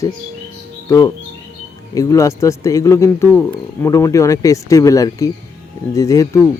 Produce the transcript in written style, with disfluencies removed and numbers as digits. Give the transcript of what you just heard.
তো এগুলো আস্তে আস্তে, এগুলো কিন্তু মোটামুটি অনেকটা স্টেবল আর কি, যে যেহেতু।